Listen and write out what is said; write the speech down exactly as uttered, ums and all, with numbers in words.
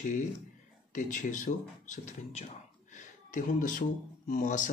چھے تے چھے سو ستونجا۔ تے ہن دسو ماسا۔